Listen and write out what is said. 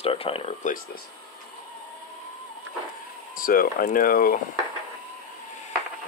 Start trying to replace this. So I know